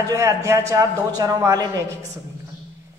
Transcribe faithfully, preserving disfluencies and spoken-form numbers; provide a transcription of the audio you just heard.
जो है अध्याय चार, दो चरणों वाले रैखिक समीकरण।